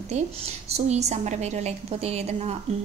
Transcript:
So ఈ summer wear లేకపోతే ఏదైనా.